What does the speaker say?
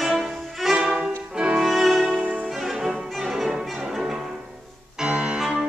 (no speech)